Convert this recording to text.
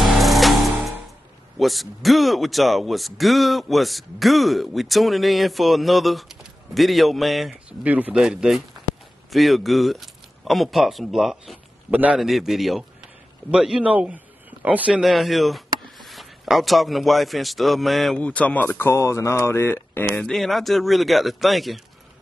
What's good with y'all? What's good? What's good? We tuning in for another video, man. It's a beautiful day today. Feel good. I'm gonna pop some blocks, but not in this video. But you know, I'm sitting down here. I'm talking to wife and stuff, man. We were talking about the cars and all that. And then I just really got to thinking.